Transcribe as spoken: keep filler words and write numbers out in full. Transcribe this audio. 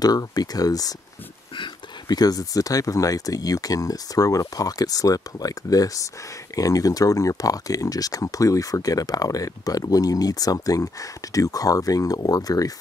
Because because it's the type of knife that you can throw in a pocket slip like this, and you can throw it in your pocket and just completely forget about it. But when you need something to do carving or very